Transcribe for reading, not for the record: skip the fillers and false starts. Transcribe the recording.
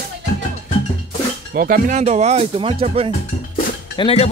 Vos caminando, va, y tu marcha, pues. Tiene que